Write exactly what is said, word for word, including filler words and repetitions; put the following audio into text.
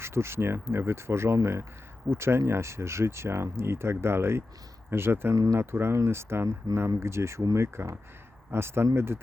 Sztucznie wytworzony, uczenia się, życia i tak dalej, że ten naturalny stan nam gdzieś umyka, a stan medytacji.